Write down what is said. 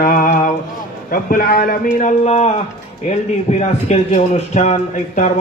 রব্বুল আলামিন আল্লাহ, এলডিপির আজকের যে অনুষ্ঠান ইফতার।